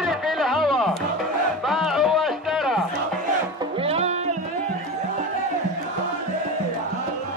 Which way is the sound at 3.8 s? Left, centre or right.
Right.